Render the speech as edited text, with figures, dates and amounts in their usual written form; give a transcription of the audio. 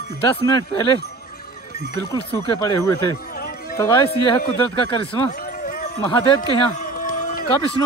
10 minute पहले बिल्कुल सूखे पड़े हुए थे। तो गाइस ये है कुदरत का करिश्मा। महादेव के यहाँ कब स्नो।